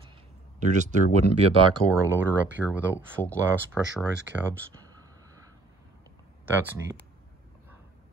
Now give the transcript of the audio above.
There wouldn't be a backhoe or a loader up here without full glass pressurized cabs. That's neat.